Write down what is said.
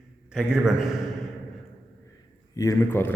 Təqribən 20 kvadrat.